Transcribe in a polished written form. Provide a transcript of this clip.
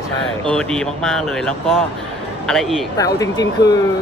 ใช่ เออดีมากๆเลยแล้วก็ อะไรอีก แต่เอาจริง ๆ คือ